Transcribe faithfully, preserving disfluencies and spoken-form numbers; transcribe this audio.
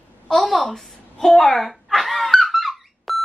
Almost. Whore.